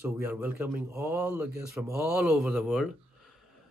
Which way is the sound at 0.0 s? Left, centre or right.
Centre.